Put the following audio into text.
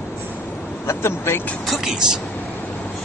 Let them bake cookies.